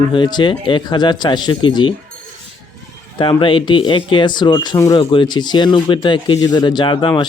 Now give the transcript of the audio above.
হয়েছে 1400 কেজি। তা আমরা এটি AKS road সংগ্রহ করেছি 96 টাকা কেজি দরে, যার দাম।